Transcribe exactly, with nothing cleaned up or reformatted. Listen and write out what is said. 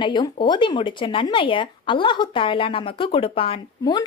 ஓதி முடிச்ச நன்மைய அல்லாஹு தஆலா நமக்கு கொடுப்பான். மூன்று.